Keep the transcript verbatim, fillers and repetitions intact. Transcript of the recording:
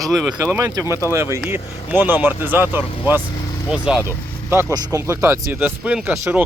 Важливих елементів металевий і моноамортизатор у вас позаду. Також в комплектації йде спинка, широка.